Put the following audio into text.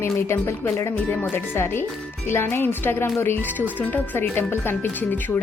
మేము ఈ టెంపుల్కి వెళ్ళడం ఇదే మొదటిసారి. ఇలానే ఇన్స్టాగ్రామ్లో రీల్స్ చూస్తుంటే ఒకసారి ఈ టెంపుల్ కనిపించింది.